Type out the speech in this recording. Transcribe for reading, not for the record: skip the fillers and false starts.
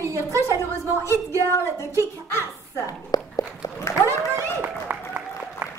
Très chaleureusement Hit Girl de Kick Ass. On l'applaudit.